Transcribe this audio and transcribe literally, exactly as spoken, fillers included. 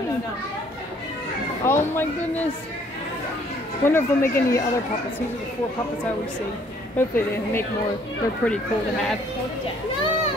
Oh my goodness. Wonder if they'll make any other puppets. These are the four puppets I always see. Hopefully they make more. They're pretty cool to have.